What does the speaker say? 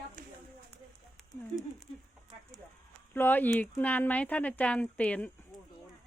รออีกนานไหมท่านอาจารย์เตียน